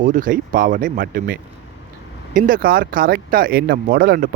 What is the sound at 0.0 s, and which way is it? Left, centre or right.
Speech, right.